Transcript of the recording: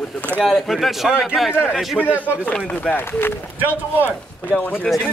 I got it. Put that shit in the bag. All right, give me that. Give me that this one in the bag. Delta 1. We got 1, 2, 3.